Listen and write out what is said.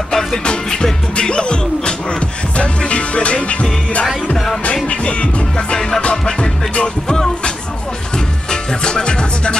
Tá dentro do respeito, grita. Sempre diferente, raio na mente. Nunca sai na rua pra tenta.